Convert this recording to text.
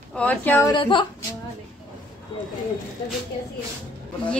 और क्या हो रहा था?